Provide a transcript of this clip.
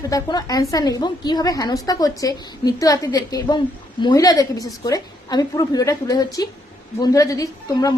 তার কোনো অ্যান্সার নেই এবং কীভাবে হেনস্থা করছে নিত্যযাত্রীদেরকে এবং মহিলাদেরকে বিশেষ করে। আমি পুরো ভিডিওটা তুলে ধরছি। বন্ধুরা, যদি তোমরা